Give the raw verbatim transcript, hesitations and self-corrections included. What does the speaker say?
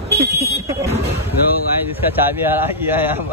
जो गाइस इसका चाबी हरा गया यहाँ।